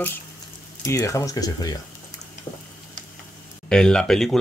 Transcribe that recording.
Y dejamos que se fría. En la película.